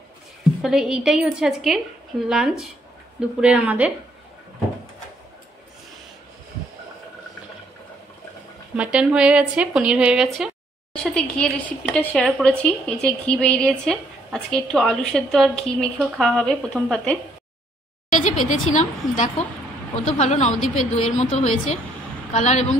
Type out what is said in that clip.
তাহলে এইটাই হচ্ছে আজকে লাঞ্চ দুপুরের আমাদের। মাটন হয়ে গেছে, পনির হয়ে গেছে। এর সাথে ঘিয়ের রেসিপিটা শেয়ার করেছি। এই যে ঘি বেরিয়েছে, আজকে একটু আলু সেদ্ধ আর ঘি মেখেও খাওয়া হবে প্রথম পাতে। যে পেতেছিলাম, দেখো কত ভালো নবদ্বীপের দইয়ের মতো হয়েছে কালার এবং।